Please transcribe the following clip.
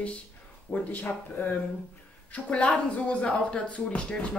Und ich habe Schokoladensoße auch dazu, die stelle ich mal.